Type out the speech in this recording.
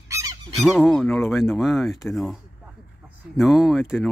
No, no lo vendo más, este no. No, este no.